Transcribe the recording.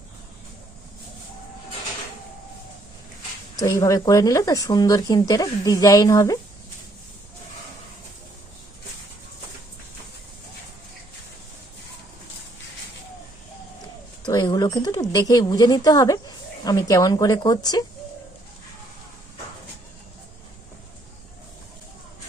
তো এইভাবে করে নিলে তো সুন্দর কিন্তু এটা ডিজাইন হবে। তো এগুলো কিন্তু একটু দেখেই বুঝে নিতে হবে আমি কেমন করে করছি।